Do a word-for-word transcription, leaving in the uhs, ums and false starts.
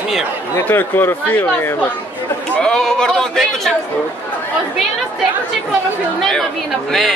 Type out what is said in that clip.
Smijem. Ne, to je klorofil, jebote. O, pardon, tekući. Ozbiljnost, tekući klorofil, nema vina. Ne.